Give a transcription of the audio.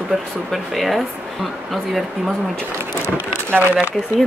Súper, súper feas. Nos divertimos mucho. La verdad que sí.